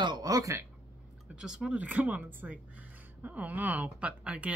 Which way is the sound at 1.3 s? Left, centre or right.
Centre.